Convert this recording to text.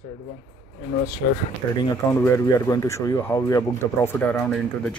Investor trading account, where we are going to show you how we have booked the profit around into the.